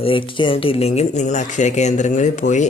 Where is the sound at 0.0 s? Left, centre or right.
Left.